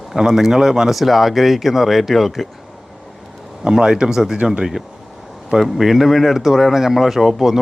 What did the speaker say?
കാരണം നിങ്ങൾ മനസ്സിൽ ആഗ്രഹിക്കുന്ന റേറ്റുകൾക്ക് നമ്മൾ ഐറ്റംസ് എത്തിച്ചുകൊണ്ടിരിക്കും. ഇപ്പം വീണ്ടും വീണ്ടും എടുത്ത് പറയുകയാണെങ്കിൽ നമ്മളെ ഷോപ്പ് ഒന്ന്.